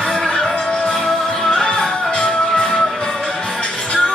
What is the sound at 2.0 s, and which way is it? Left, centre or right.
Music, left.